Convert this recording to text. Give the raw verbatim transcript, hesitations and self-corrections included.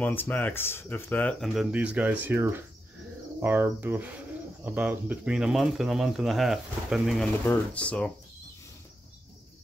Months max, if that. And then these guys here are about between a month and a month and a half, depending on the birds. So.